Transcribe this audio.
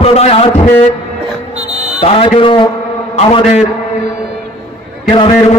সম্প্রদায় আছে, তারা যেন আমাদের ক্লাবের।